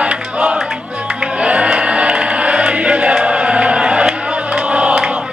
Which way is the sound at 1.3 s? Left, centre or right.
Right.